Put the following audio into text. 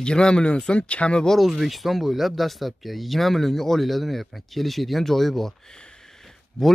20 million so'm kami bor O'zbekiston bo'ylab dastlabki. 20 millionga olinglar demayapman. Kelishadigan joyi bor.